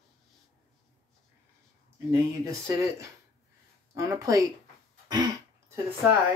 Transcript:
And then you just sit it on a plate to the side.